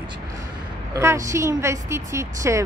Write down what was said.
Ca și investiții, ce?